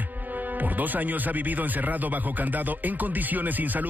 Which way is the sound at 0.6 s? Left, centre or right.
Right.